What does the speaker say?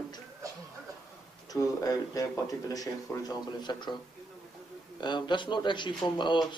To their particular shaykh, for example, etc. That's not actually from our